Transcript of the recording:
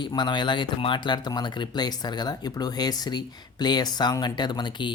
మనం ఎలాగైతే మాట్లాడితే మనకి రిప్లై ఇస్తారు కదా, ఇప్పుడు "Hey Siri, play a song" అంటే అది మనకి.